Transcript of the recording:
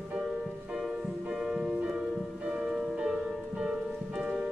(no speech)